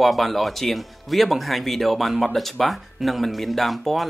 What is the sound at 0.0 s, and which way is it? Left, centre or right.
Speech, centre.